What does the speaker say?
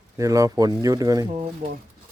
เดี๋ยวรอฝนหยุดก่อนนี่ โอ้บ่